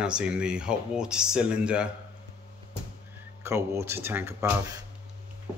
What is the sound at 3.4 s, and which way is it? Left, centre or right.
Speech, centre.